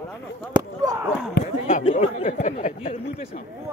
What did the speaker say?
Tío, eres muy pesado.